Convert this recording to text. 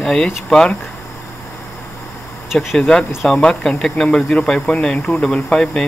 IH Park, Chak Shahzad, Islamabad. Contact number 0519255.